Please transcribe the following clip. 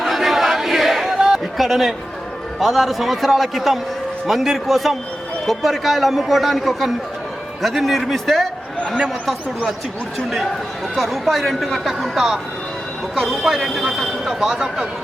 ఇక్కడనే 16 సంవత్సరాల క్రితం మందిర్ కోసం కొబ్బరికాయలు అమ్ముకోవడానికి ఒక గదిని నిర్మిస్తే అన్య మతస్థుడు వచ్చి కూర్చుండి ఒక్క రూపాయి రెంట్ కట్టకుండా బాజాబ్తా.